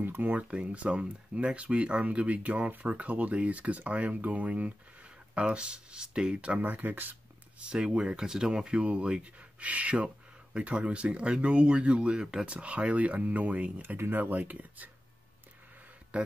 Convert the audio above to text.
More things. Next week I'm gonna be gone for a couple days because I am going out of state. I'm not gonna say where because I don't want people like talking to me saying, I know where you live. That's highly annoying. I do not like it.